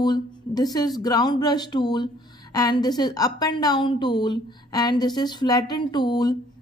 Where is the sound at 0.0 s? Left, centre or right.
Centre.